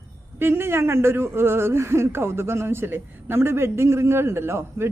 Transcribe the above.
പിന്നെ ഞാൻ കണ്ടൊരു കൗതുകം എന്ന് വെച്ചാൽ നമ്മുടെ വെഡ്ഡിങ് റിങ്ങുകളുണ്ടല്ലോ.